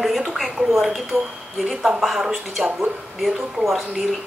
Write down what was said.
Komedonya tuh kayak keluar gitu, jadi tanpa harus dicabut, dia tuh keluar sendiri.